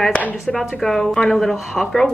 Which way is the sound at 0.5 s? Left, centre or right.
Centre.